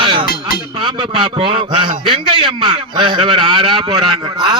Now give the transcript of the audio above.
அந்த பாம்பை பாப்போம். கங்கை அம்மா இவர் ஆறா போறாங்க.